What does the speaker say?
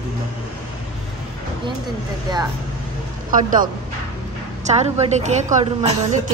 ಏನು ತಿಂತಿದ್ಯಾ? Hot dog. Charu birthday cake order ಮಾಡು ಅಂದರೆ.